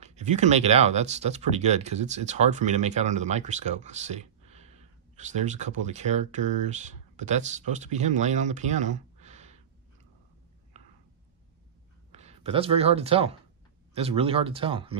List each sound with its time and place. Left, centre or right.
0.0 s speech: centre
12.1 s speech: centre